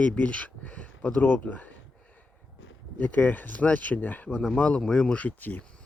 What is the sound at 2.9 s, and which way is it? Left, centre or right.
Speech, left.